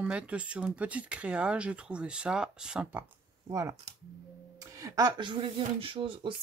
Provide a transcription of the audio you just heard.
Mettre sur une petite créa, j'ai trouvé ça sympa. Voilà. Ah, je voulais dire une chose aussi.